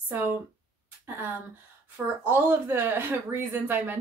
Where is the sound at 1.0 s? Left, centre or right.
Right.